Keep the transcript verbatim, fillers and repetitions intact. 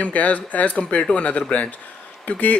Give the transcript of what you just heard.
का है as compare to another brands, क्योंकि।